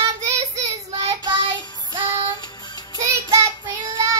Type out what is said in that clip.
This is my fight song. Take back my life.